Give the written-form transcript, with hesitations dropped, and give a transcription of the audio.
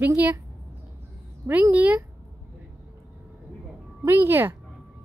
Bring here. Bring here. Bring here.